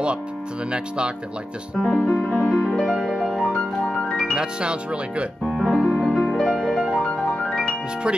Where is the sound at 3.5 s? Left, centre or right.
Centre.